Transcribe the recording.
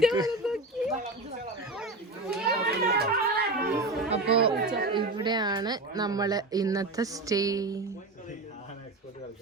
അപ്പോൾ ഇവിടെയാണ് നമ്മൾ ഇന്നത്തെ സ്റ്റേ.